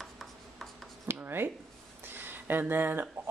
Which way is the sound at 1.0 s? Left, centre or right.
Right.